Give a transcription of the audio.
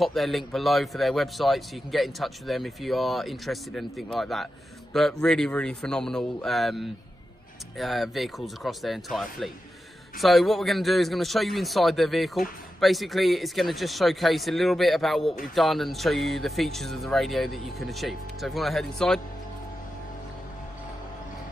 Pop their link below for their website so you can get in touch with them if you are interested in anything like that. But really, really phenomenal vehicles across their entire fleet. So what we're going to do is going to show you inside their vehicle. Basically, it's going to just showcase a little bit about what we've done and show you the features of the radio that you can achieve. So if you want to head inside.